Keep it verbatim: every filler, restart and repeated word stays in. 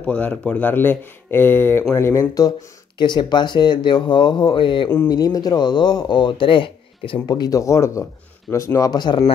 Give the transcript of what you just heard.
Por, dar, por darle eh, un alimento que se pase de ojo a ojo eh, un milímetro o dos o tres, que sea un poquito gordo. No, no va a pasar nada.